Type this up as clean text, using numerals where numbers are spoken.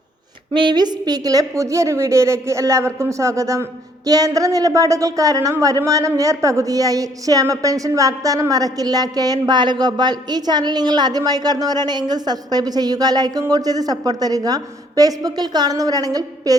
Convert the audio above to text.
മീവി സ്പീക്കിലെ പുതിയൊരു വീഡിയോയിലേക്ക് എല്ലാവർക്കും സ്വാഗതം. കേന്ദ്ര നിലപാടുകൾ കാരണം വരുമാനം നേർപകുതിയായി. ക്ഷേമ പെൻഷൻ വാഗ്ദാനം മറക്കില്ല, കെ.എൻ. ബാലഗോപാൽ. ഈ ചാനൽ നിങ്ങൾ ആദ്യമായി കാണുന്നവരാണ് എങ്കിൽ സബ്സ്ക്രൈബ് ചെയ്യുക, ലൈക്കും കൂടി ചെയ്ത് സപ്പോർട്ട് തരിക. ഫേസ്ബുക്കിൽ കാണുന്നവരാണെങ്കിൽ പേജ്.